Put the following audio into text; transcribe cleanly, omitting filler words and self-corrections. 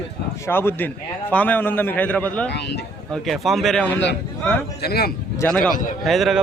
Shabuddin. Form ఏమైనా ఉందా మీకు హైదరాబాద్లో? ఉంది. ఓకే, ఫామ్ పేరు ఏమైనా ఉందా? జనగాం. జనగాం, హైదరాబాద్.